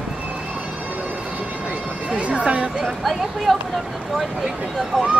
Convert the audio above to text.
C'est juste derrière toi. Like if we open up the door, they can be like, oh.